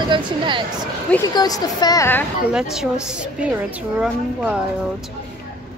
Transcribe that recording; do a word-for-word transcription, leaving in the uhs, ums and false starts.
Go to next? We could go to the fair. Let your spirit run wild.